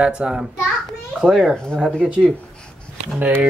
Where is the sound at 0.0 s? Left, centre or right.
Centre.